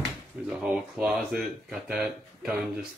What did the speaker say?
There's a whole closet. Got that done just